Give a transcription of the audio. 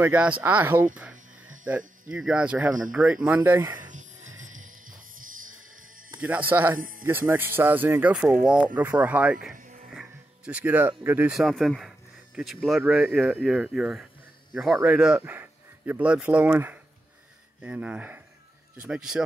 Anyway, guys, I hope that you guys are having a great Monday. Get outside, get some exercise in, go for a walk, go for a hike. Just get up, go do something. Get your blood rate, your heart rate up, your blood flowing, and just make yourself